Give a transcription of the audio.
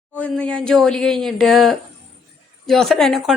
ഇന്ന് ഞാൻ ജോലി കഴിഞ്ഞിട്ട് ജോസഫ് എന്നെ.